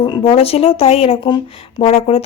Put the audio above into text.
বড় ছেলেও তাই এরকম বড়া করে।